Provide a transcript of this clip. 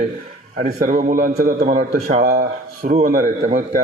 आणि सर्व मुलांच्याच आता मला वाटतं शाळा सुरू होणार आहे, त्यामुळे त्या.